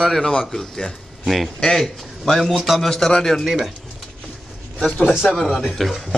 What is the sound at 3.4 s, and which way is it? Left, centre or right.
Speech, centre.